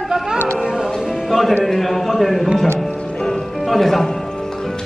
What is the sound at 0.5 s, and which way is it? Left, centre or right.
Music, right.